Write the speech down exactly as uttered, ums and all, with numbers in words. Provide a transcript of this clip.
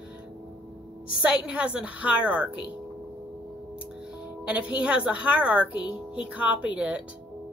Satan has a hierarchy. And if he has a hierarchy, he copied it.